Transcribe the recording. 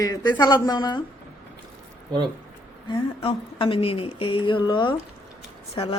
তুই সালাদ নাও না। গরম। হ্যাঁ, ও আমি নিয়ে নি। এই হলো সালাদ।